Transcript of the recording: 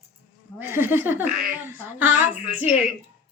আসছে।